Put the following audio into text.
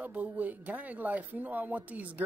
Trouble with gang life, you know I want these girls.